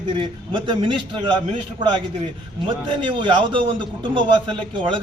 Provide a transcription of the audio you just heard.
ಇದ್ದೀರಿ, ಮತ್ತೆ ಮಿನಿಸ್ಟರ್ ಕೂಡ ಆಗಿದ್ದೀರಿ. ಮತ್ತೆ ನೀವು ಯಾವುದೋ ಒಂದು ಕುಟುಂಬ ವಾತ್ಸಲ್ಯಕ್ಕೆ ಒಳಗ.